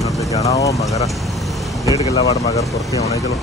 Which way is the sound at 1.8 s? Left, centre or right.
Centre.